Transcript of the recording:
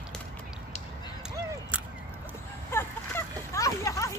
Ai, ai.